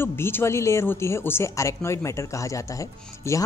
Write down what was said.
जो बीच वाली लेयर होती है उसे अरेक्नॉइड मैटर कहा जाता है। यहाँ